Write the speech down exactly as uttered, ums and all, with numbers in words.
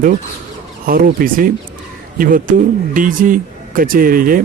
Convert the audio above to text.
ಆರೋಪಿಸಿ ಇವತ್ತು D G ಕಚೇರಿಗೆ.